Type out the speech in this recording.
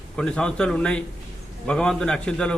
కొన్ని సంస్థలు ఉన్నాయి. భగవంతుని అక్షింతలు.